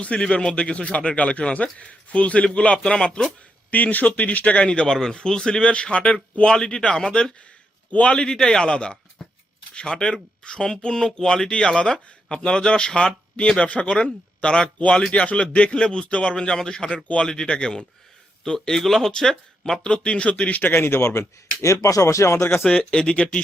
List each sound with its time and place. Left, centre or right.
0.0 s speech: left
3.7 s speech: left
9.2 s a sound: centre
9.7 s speech: centre
20.7 s speech: left
21.8 s speech: left
22.6 s speech: centre